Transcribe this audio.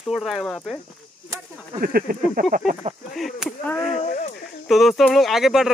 तोड़ रहा है वहाँ पे। तो दोस्तों हम लोग आगे बढ़।